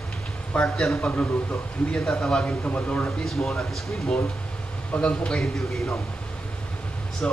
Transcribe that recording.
Part yan ng pagluluto. Hindi yan tatawagin tomador na fishball at squid ball pag ang cook ay hindi umiinom. So,